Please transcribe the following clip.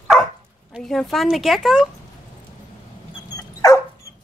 Are you going to find the gecko?